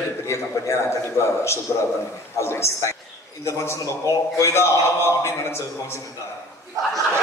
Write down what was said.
பெரிய கம்பெனியாக கண்டிப்பாக சூப்பராக பண்ணுவேன். All the best. இந்த ஃபங்க்ஷன் நம்ம போய் தான் ஆகணுமா அப்படின்னு நினைச்ச ஒரு ஃபங்க்ஷன் தான்.